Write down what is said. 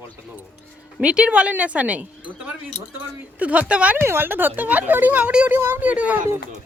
মিটির বলে নেশা নেই। তুই ধরতে পারবি বলটা? ধরতে পারবি? ওরে বাবরি, ওরে বাবরি, ওরে বাবরি।